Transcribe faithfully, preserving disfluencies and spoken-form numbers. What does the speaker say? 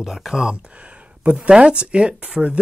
dot com. But that's it for this.